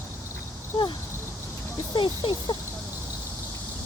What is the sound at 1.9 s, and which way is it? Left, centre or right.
Speech, left.